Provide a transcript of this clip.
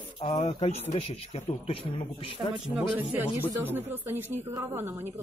А количество дощечек я точно не могу посчитать. Там очень много. Они же должны просто, они же не караваном, они просто.